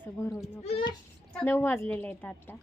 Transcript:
असं भरून. 9 वाजलेले आहेत आता.